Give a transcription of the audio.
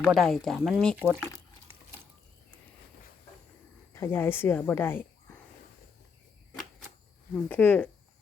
บ่ได้จ้ะมันมีกฎ ขยายเสื้อบ่ได้ คือ